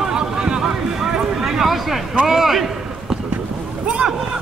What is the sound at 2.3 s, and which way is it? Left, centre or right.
Speech, centre.